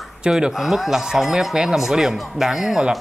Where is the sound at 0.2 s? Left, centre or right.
Centre.